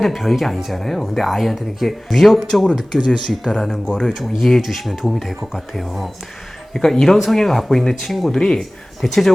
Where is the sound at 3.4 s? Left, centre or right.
Centre.